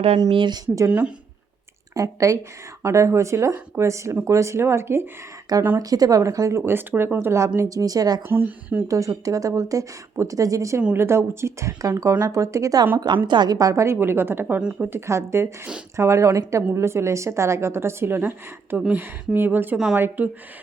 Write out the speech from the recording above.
আর মেয়ের জন্য একটাই অর্ডার হয়েছিল, করেছিল আর কি। কারণ আমরা খেতে পারবো না, খালি ওয়েস্ট করে কোনো তো লাভ নেই জিনিসের। এখন তো সত্যি কথা বলতে প্রতিটা জিনিসের মূল্য দেওয়া উচিত, কারণ করোনার পর থেকে তো আমি তো আগে বারবারই বলি কথাটা, করোনার প্রতি খাবারের অনেকটা মূল্য চলে এসেছে, তার আগে অতটা ছিল না। তো মেয়ে বলছে মা আমার একটু।